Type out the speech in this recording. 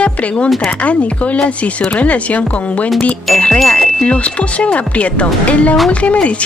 Pregunta a Nicola si su relación con Wendy es real. Los puso en aprieto. En la última edición.